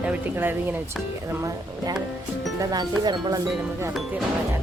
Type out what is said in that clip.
ഞാൻ വെട്ടിക്കളയാതെ ഇങ്ങനെ വെച്ചിരിക്കുക. ഞാൻ എന്റെ നാട്ടിൽ വരുമ്പോഴല്ലേ നമുക്ക് കേരളത്തിൽ വരുമ്പോൾ ഞാൻ.